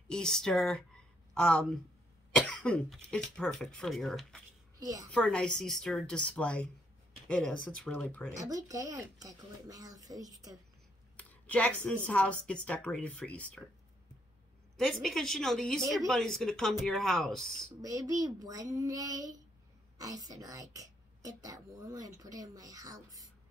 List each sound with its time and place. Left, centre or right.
0.1 s speech: centre
4.7 s a woman's voice: centre
5.1 s speech: centre
8.4 s a woman's voice: centre
11.1 s a sound: centre
12.1 s speech: centre
14.8 s speech: centre
17.8 s a woman's voice: centre